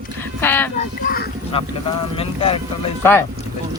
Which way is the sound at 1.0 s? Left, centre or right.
Left.